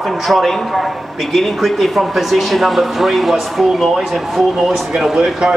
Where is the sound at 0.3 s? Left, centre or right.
Centre.